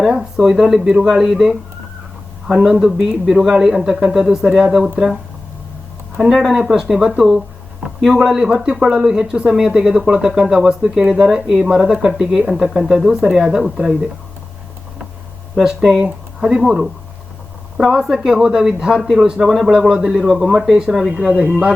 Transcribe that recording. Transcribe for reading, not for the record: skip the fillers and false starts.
So ಇದರಲ್ಲಿ ಬಿರುಗಾಳಿ ಇದೆ. 11 ಬಿ ಬಿರುಗಾಳಿ ಅಂತಕ್ಕಂಥದ್ದು ಸರಿಯಾದ ಉತ್ತರ. 12ನೇ ಪ್ರಶ್ನೆ ಬಂತು, ಇವುಗಳಲ್ಲಿ ಹೊತ್ತಿಕೊಳ್ಳಲು ಹೆಚ್ಚು ಸಮಯ ತೆಗೆದುಕೊಳ್ಳತಕ್ಕಂಥ ವಸ್ತು ಕೇಳಿದರೆ ಎ ಮರದ ಕಟ್ಟಿಗೆ ಅಂತಕ್ಕಂಥದ್ದು ಸರಿಯಾದ ಉತ್ತರ ಇದೆ. ಪ್ರಶ್ನೆ 13, ಪ್ರವಾಸಕ್ಕೆ ಹೋದ ವಿದ್ಯಾರ್ಥಿಗಳು ಶ್ರವಣಬೆಳಗೊಳದಲ್ಲಿರುವ ಗೊಮ್ಮಟೇಶ್ವರನ ವಿಗ್ರಹದ ಹಿಂಭಾಗ.